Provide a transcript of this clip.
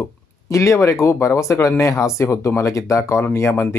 ಇಲ್ಲಿಯವರೆಗೂ ಭರವಸೆಗಳನ್ನೇ ಹಾಸಿ ಹೊದ್ದು ಮಲಗಿದ್ದ ಕಾಲೋನಿಯ ಮಂದಿ.